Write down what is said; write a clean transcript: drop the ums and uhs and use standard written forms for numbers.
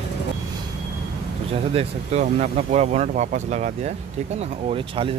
तो जैसे देख सकते हो हमने अपना पूरा बोनट वापस लगा दिया है, ठीक है ना। और ये 46।